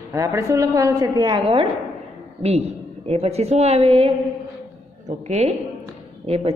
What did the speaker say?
હવે આપણે શું લખવાનું છે ત્યાં આગળ? બી. એ પછી શું આવે? તો કે એ પછી.